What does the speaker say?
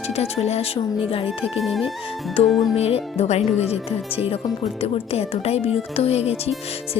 বৃষ্টিটা চলে আসে অমনি গাড়ি থেকে নেমে দৌড় মেরে দোকানে ঢুকে যেতে হচ্ছে। এরকম করতে করতে এতটাই বিরক্ত হয়ে গেছি।